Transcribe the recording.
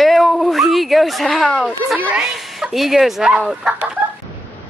Oh, he goes out. You ready? He goes out.